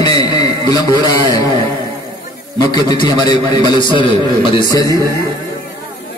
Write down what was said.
में विलंब हो रहा है। मुख्य अतिथि हमारे बलेश्वर मदेशिया जी।